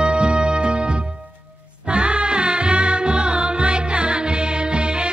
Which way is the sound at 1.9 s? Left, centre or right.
Right.